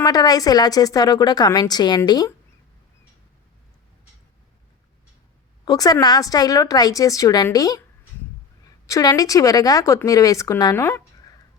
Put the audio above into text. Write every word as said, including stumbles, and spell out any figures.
టమాటా rice ఎలా చేస్తారో కూడా కామెంట్ చేయండి. ఒకసారి నా స్టైల్లో ట్రై చేసి చూడండి. చూడండి, చివరగా కొత్తిమీర వేసుకున్నాను.